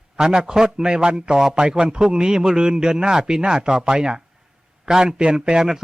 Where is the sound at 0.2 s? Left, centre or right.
Centre.